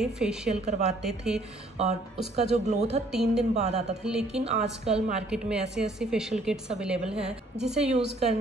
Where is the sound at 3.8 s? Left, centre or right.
Centre.